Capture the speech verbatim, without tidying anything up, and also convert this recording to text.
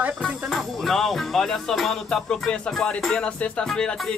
Representando a rua. Não, olha só, mano, tá propensa a quarentena, sexta-feira treze.